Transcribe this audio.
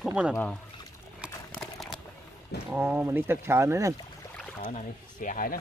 ធំណាស់ បាទ អូ មកនេះទឹកច្រើនហ្នឹង ច្រើនណាស់នេះស្រាហើយណា។